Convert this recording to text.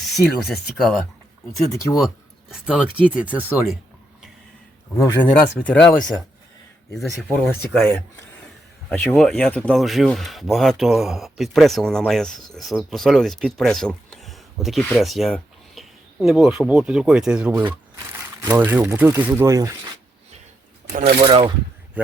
Сіль оце стікала. Оце такі о сталактити, це солі. Воно вже не раз витиралося і до сих пор воно стікає. А чого я тут наложив багато під пресом, вона має просолюватись під пресом. Отакий прес я не було, що було під рукою, це я зробив. Наложив бутилки з водою, понабирав.